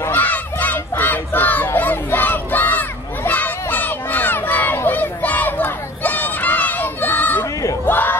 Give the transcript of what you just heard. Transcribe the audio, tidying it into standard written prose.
It is.